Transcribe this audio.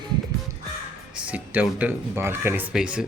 Sit out, balcony space.